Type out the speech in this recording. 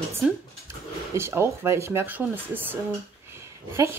Nutzen. Ich auch, weil ich merke schon, es ist recht